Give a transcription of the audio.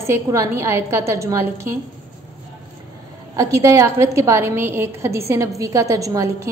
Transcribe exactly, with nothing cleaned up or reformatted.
से कुरानी आयत का तर्जुमा लिखें। अकीदा आखिरत के बारे में एक हदीस नबवी का तर्जुमा लिखें।